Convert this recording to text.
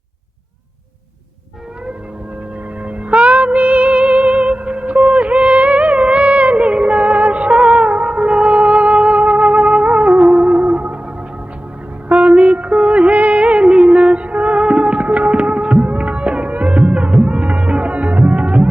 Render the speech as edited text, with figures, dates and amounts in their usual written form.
আমি কুহেলি না স্বপ্ন, আমি কুহেলি না স্বপ্ন।